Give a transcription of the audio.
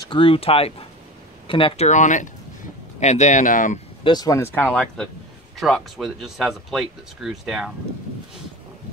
Screw type connector on it. And then this one is kind of like the trucks where it just has a plate that screws down.